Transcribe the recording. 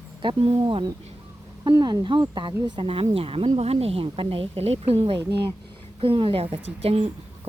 กับหมู่ มันนั่นเฮาตากอยู่สนามหญ้า มันบ่ทันได้แห้งปานใด ก็เลยผึ่งไว้แหน่ ผึ่งแล้วก็สิจั่งก